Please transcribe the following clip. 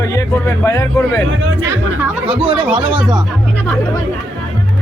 ইয়ে করবেন, বাজার করবেন। কাকু, এটা ভালোবাসা। এটা ভালোবাসা।